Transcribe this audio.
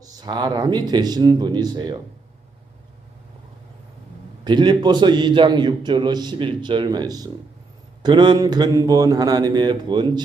사람이 되신 분이세요. 빌립보서 2장 6절로 11절 말씀. 그는 근본 하나님의 본체.